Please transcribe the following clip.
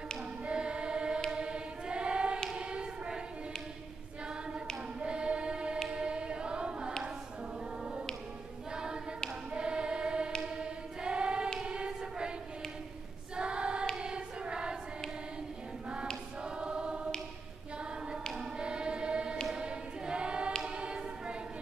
Come day, day is breaking. Yonder come day, oh my soul. Yonder come day, day is a breaking. Sun is a rising in my soul. Yonder come day, day is a breaking.